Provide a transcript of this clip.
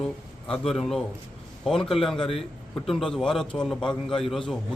ఆధ్వర్యంలో పవన్ కళ్యాణ్ గారి పుట్టినరోజు వారోత్సవాల్లో భాగంగా ఈరోజు.